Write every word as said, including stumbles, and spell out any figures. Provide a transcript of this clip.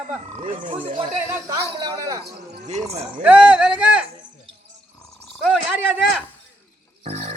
ஊசி போட்டா என்னால தாங்க முடியல அவனால. ஏய், வேலைங்க. ஓ, யார் யாது?